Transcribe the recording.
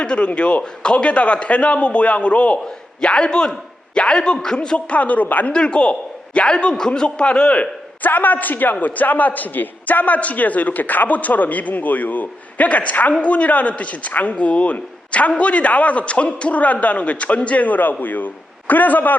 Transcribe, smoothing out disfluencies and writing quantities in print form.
들은겨. 거기에다가 대나무 모양으로 얇은 금속판으로 만들고 얇은 금속판을 짜마치기 한 거예요. 짜마치기. 짜마치기해서 이렇게 갑옷처럼 입은 거예요. 그러니까 장군이라는 뜻이 장군. 장군이 나와서 전투를 한다는 거예요. 전쟁을 하고요. 그래서 바로